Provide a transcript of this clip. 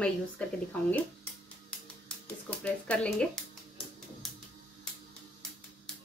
मैं यूज करके दिखाऊंगी। इसको प्रेस कर लेंगे।